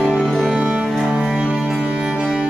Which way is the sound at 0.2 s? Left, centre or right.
Centre.